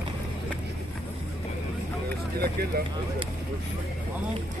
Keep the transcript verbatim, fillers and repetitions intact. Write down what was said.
C'était laquelle là?